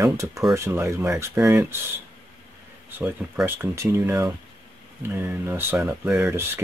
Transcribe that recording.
To personalize my experience, so I can press continue now and sign up later. Just skip.